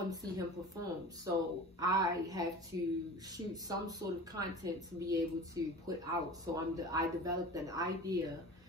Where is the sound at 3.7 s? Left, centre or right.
Centre.